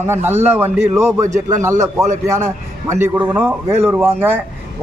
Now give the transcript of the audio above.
நல்ல வண்டி, லோ பட்ஜெட்டில் நல்ல குவாலிட்டியான வண்டி கொடுக்கணும். வேலூர் வாங்க.